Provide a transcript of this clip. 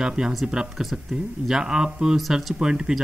आप यहाँ से प्राप्त कर सकते हैं, या आप सर्च पॉइंट पे।